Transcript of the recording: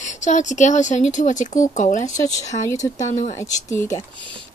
所以自己可以上 YouTube 或者 Google 咧 search 下 YouTube Download HD 嘅。